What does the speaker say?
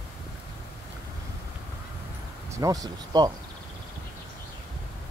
It's a nice little spot.